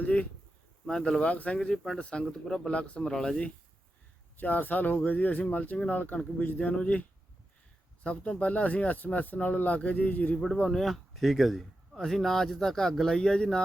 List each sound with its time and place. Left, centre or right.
0.0 s a sound: left
0.9 s speech: centre
1.2 s speech: left
4.4 s a man's voice: left
8.0 s speech: centre
10.7 s speech: centre